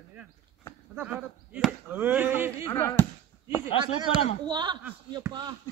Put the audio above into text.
Super ಅಮ್ಮ. ಯಪ್ಪ.